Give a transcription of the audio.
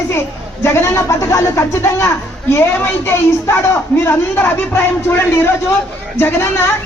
జగనన్న పథకాలు ఖచ్చితంగా ఏమైతే ఇస్తాడో మీరు అందరి అభిప్రాయం చూడండి. ఈరోజు జగనన్న.